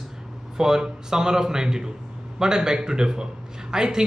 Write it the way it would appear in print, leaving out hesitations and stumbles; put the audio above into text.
for summer of 92. But I beg to differ. I think